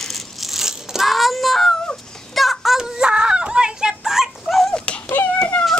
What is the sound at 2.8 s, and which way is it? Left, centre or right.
Dog, centre.